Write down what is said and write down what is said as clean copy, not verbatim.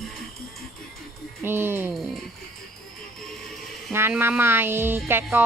นี่ งานมาใหม่แกะกล่